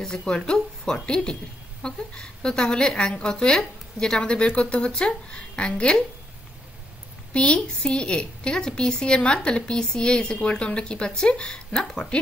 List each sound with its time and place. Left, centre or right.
0.0 s a woman's voice: centre
7.3 s a woman's voice: left